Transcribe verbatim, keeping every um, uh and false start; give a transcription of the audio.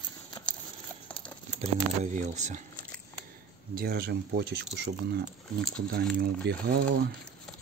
Приноровился. Держим почечку, чтобы она никуда не убегала.